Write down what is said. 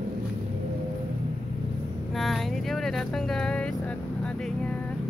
Nah, ini dia udah datang guys, adiknya.